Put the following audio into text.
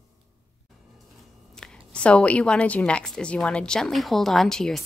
So what you want to do next is you want to gently hold on to your